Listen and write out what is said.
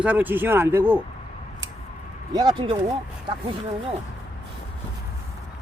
농사로 지시면 안 되고, 얘 같은 경우 딱 보시면요.